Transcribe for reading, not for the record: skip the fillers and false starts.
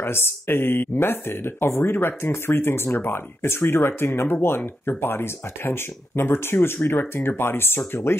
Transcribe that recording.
As a method of redirecting three things in your body. It's redirecting, number one, your body's attention. Number two, it's redirecting your body's circulation.